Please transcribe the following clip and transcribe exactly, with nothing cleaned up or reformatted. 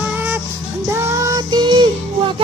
Ang dating.